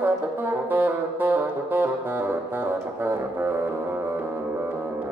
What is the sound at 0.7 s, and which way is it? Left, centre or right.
Saxophone, right.